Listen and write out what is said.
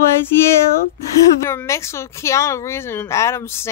Was you? You're mixed with Keanu Reeves and Adam Sandler.